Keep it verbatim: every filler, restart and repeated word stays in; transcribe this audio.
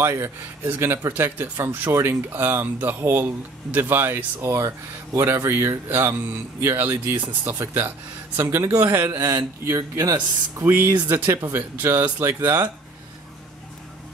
Wire is gonna protect it from shorting um, the whole device or whatever your um, your L E Ds and stuff like that. So I'm gonna go ahead and you're gonna squeeze the tip of it just like that.